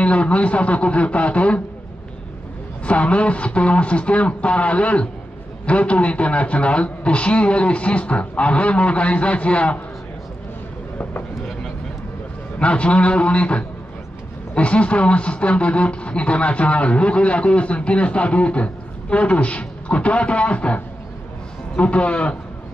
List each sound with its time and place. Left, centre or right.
0.0 s speech: left
2.8 s speech: left
12.5 s a man's voice: left